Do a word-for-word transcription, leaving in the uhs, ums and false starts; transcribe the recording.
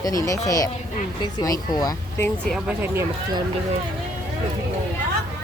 ตัวนี้ได้แซ่บ อืมเต็งสิ หอยขัว เต็งสิเอาไปใส่เมียมะเขือมันด้วย.